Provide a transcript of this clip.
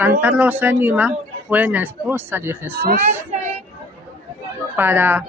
Santa Rosa de Lima fue la esposa de Jesús. Para.